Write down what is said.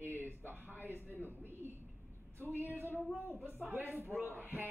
Is the highest in the league. 2 years in a row. Besides Westbrook LeBron.